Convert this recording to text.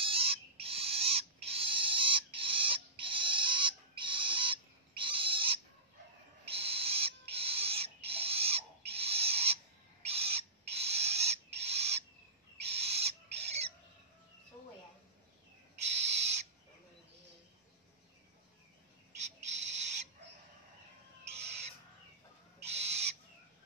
Suwe ya.